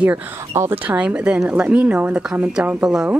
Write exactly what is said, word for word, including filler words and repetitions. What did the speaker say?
Here all the time, then let me know in the comment down below.